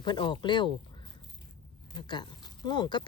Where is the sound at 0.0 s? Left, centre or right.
Centre.